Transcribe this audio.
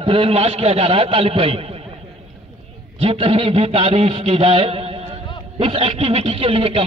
Brain wash किया जा रहा है तालिब भाई, जितनी भी तारीफ की जाए इस एक्टिविटी के लिए कम।